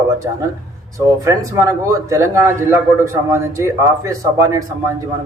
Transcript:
Our channel. So friends, మనకు తెలంగాణ జిల్లా కోర్టుకు సంబంధించి ఆఫీస్ సబార్డినేట్ సంబంధించి మనకు.